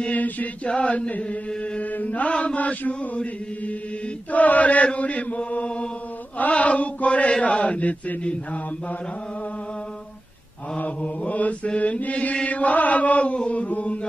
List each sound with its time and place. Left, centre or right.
0.1 s chant: left
0.7 s chant: left
11.0 s chant: left